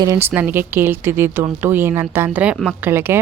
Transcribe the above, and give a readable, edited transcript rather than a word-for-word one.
Parents ನನಗೆ ಕೇಳ್ತಿದ್ದಿದ್ದುಂಟು, ಏನಂತ ಅಂದರೆ ಮಕ್ಕಳಿಗೆ.